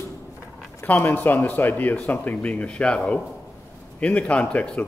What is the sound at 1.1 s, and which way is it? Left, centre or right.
A man's voice, left.